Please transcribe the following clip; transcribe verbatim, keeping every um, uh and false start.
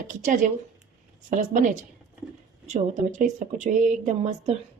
ખીચા જેવું સરસ બને છે. જો તમે જોઈ શકો છો, એ એકદમ મસ્ત.